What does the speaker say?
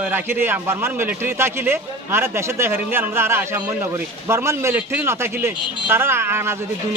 Rakíre, Bormar militari tákile añára decót zai farim de, añára acá mone no gorí. Bormar militari no tákile, tarár ana zodi duniyar